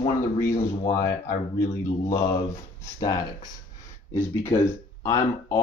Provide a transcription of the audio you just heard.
One of the reasons why I really love Statix is because I'm